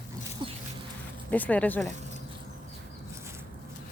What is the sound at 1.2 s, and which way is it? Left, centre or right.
Speech, centre.